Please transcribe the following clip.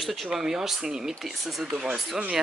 Što ću vam još snimiti sa zadovoljstvom.